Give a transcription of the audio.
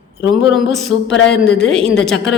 ரொம்ப ரொம்ப சூப்பராக இருந்தது இந்த சக்கரை.